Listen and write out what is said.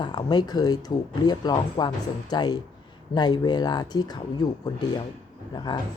าวไม่เคยถูกเรียกร้องความสนใจในเวลาที่เขาอยู่คนเดียวนะคะ